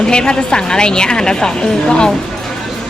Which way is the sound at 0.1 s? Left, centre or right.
Left.